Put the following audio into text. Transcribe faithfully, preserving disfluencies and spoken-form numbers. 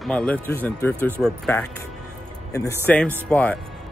My lifters and thrifters were back in the same spot.